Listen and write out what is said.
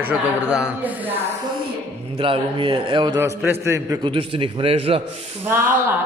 Dobar dan. Drago mi je. Drago mi je. Evo da vas predstavim preko društvenih mreža. Hvala.